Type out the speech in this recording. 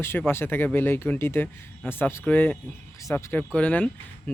অবশ্যই পাশে থাকা বেল আইকনটিতে সাবস্ক্রাইব করে নেন।